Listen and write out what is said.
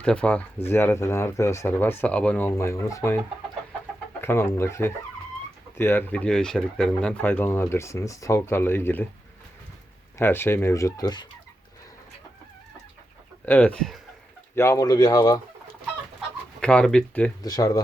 İlk defa ziyaret eden arkadaşlar varsa abone olmayı unutmayın. Kanalımdaki diğer video içeriklerinden faydalanabilirsiniz. Tavuklarla ilgili her şey mevcuttur. Evet, yağmurlu bir hava. Kar bitti. Dışarıda.